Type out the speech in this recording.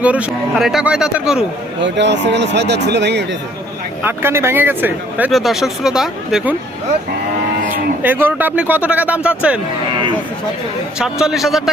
গরু। আর এটা কয় দাঁতের গরু? ওইটা আছে কেন 6 দাঁত ছিল, ভেঙে উঠেছে। আটকানি ভেঙে গেছে, তাই তো? দর্শক শ্রোতা দেখুন, এই গরুটা আপনি কত টাকা দাম চাচ্ছেন? 47,000 টাকা।